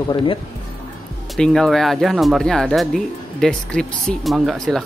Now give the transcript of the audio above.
Super unit. Tinggal WA aja, nomornya ada di deskripsi. Mangga silahkan.